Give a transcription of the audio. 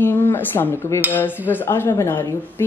अस्सलाम वालेकुम व्यूअर्स, आज मैं बना रही हूँ।